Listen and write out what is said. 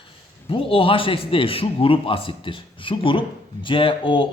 Bu OH eksi değil, şu grup asittir. Şu grup COO.